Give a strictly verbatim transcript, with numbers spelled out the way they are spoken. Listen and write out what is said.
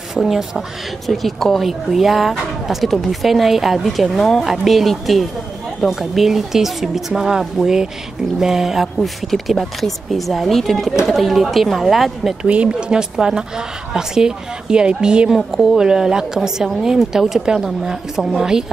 Fo nyonso soki corps ekoya, parce que tobriefe na ye, abi ke non, abeli te. Donc abeli te, subitement kaka boye, mais akufi. Toyebi te bacrise mpe ezali, toyebi te, peut-être il était malade, mais toyebi te nyonso to wana, parce que ye moko la concerné, moto auti perdre son mari.